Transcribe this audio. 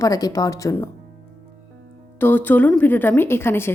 আগে পাওয়ার জন্য। তো চলুন ভিডিওটা আমি এখানে শেষ।